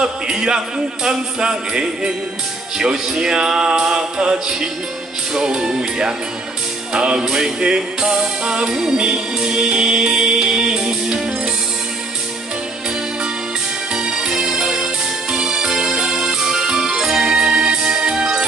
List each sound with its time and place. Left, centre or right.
0.0 s music: centre
13.9 s music: centre